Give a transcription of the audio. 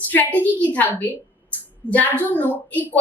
strategy কি থাকবে, যার জন্য এই